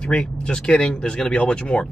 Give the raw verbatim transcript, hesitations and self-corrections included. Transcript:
Three. Just kidding. There's gonna be a whole bunch more.